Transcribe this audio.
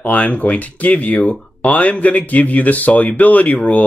I'm going to give you. I'm going to give you the solubility rule.